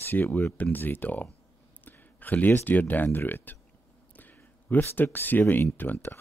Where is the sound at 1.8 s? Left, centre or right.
Left.